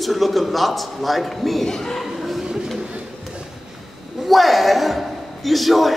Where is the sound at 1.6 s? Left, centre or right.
Centre.